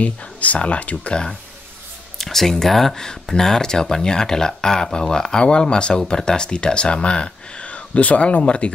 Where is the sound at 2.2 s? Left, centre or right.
Centre.